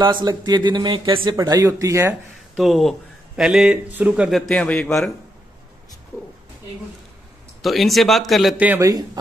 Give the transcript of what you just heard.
Class लगती है दिन में, कैसे पढ़ाई होती है। तो पहले शुरू कर देते हैं भाई एक बार, तो इनसे बात कर लेते हैं भाई।